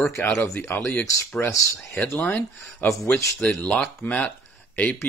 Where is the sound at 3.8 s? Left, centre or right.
Left.